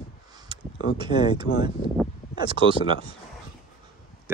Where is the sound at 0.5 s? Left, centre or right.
Centre.